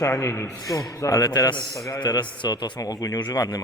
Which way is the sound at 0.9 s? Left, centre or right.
Left.